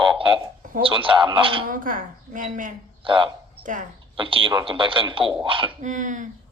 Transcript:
ออก603เนาะ อ๋อค่ะ แม่นแม่น ครับ จ้ะ เมื่อกี้รถขึ้นไปเทิงภู อืม